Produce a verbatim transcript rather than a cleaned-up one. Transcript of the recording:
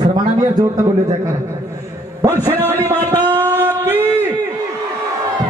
शर्माना नहीं है, जोर से बोले जयकारा। बोल शेरावाली माता की।